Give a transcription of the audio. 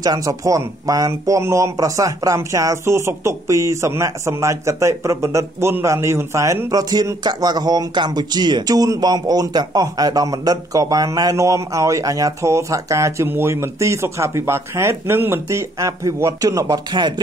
ច័ន្ទសុភ័ណ្ឌបានពំនាំប្រសាសន៍ផ្ដាំផ្ញើសួរសុខទុក្ខពីសំណាក់សម្ដេចគតិព្រឹទ្ធបណ្ឌិតប៊ុនរ៉ានីហ៊ុនសែនប្រធានកាកបាទក្រហមកម្ពុជាជូនបងប្អូនទាំងអស់។ ឯកឧត្តមបណ្ឌិតក៏បានណែនាំឲ្យអាជ្ញាធរសហការជាមួយមន្ទីរសុខាភិបាលខេត្តនិងមន្ទីរអភិវឌ្ឍជនបទខេត្ត។